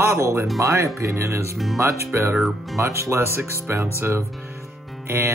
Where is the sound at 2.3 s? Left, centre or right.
Centre.